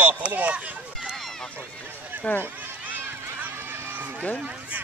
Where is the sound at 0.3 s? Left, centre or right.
Right.